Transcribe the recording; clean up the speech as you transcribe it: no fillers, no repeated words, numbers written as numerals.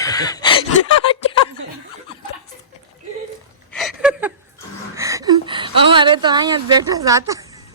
અમારે તો અહીંયા જ બેઠા હતા.